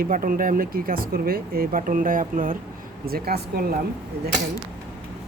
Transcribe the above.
এই বাটনটা এমনি কী কাজ করবে? এই বাটনটায় আপনার যে কাজ করলাম, এই দেখেন।